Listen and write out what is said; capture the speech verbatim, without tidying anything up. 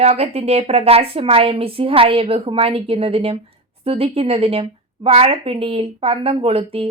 ലോകത്തിന്റെ പ്രകാശമായ മിശിഹായെ ബഹുമാനിക്കുന്നതിനും സ്തുതിക്കുന്നതിനും വാഴപ്പിണ്ടിയിൽ പന്തം കൊളുത്തി.